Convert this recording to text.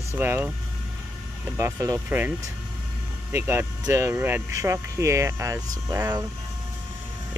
As well, the buffalo print. They got the red truck here as well.